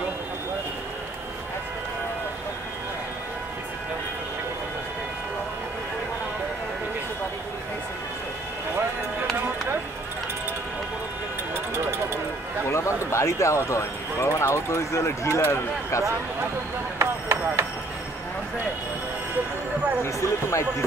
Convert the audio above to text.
পোলাপান তো বাড়িতে আহত হয়নি, পোলাপান আহত হয়েছে হলো ঢিলার কাছে। মিছিলে তো মাইক।